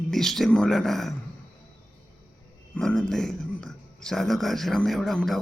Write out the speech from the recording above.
दिसते मुलांना, म्हणून ते साधक आश्रम एवढा मोठा.